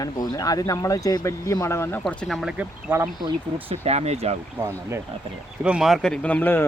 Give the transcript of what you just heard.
പോകുന്നത്. അത് നമ്മൾ വലിയ മഴ വന്നാൽ കുറച്ച് നമ്മൾക്ക് വളം പോയി ഫ്രൂട്ട്സ് ഡാമേജ് ആകും. ആണല്ലേ? അത്രേ. ഇപ്പം മാർക്കറ്റ്, ഇപ്പം നമ്മൾ